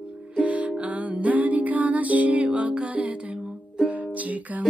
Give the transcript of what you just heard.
あんなに悲しい別れでも時間。